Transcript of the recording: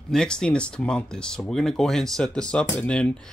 Next thing is to mount this. So we're going to go ahead and set this up, and then